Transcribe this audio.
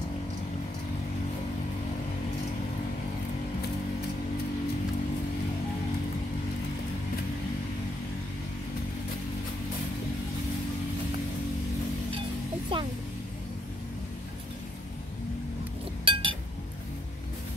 Pisang.